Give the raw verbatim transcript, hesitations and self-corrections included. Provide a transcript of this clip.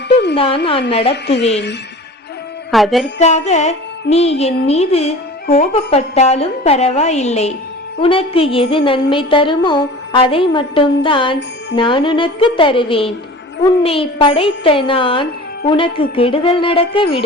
மட்டும்தான் நான் நடத்துவேன். அதற்காக நீ என் மீது கோபப்பட்டாலும் பரவாயில்லை. உனக்கு எது நன்மை தருமோ அதை மட்டும்தான் நான் உனக்கு தருவேன். உன்னை படைத்த நான் உனக்கு கெடுதல் நடக்க விடு.